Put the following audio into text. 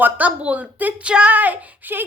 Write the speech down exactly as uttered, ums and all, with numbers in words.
কথা বলতে চায় সেই।